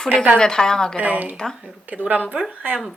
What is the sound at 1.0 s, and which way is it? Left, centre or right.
Speech, right.